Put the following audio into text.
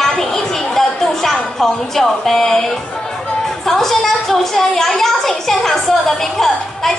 家庭一起的镀上红酒杯。同时呢，主持人也要邀请现场所有的宾客来。